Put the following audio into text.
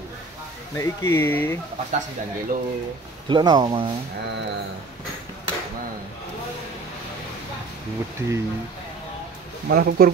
Nek iki Kapasitas 9 kilo. Delokno, Mas. Nah. Nah. Wedi. Malah ukur.